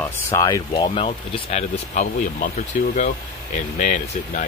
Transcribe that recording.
Side wall mount. I just added this probably a month or two ago, and man, is it nice.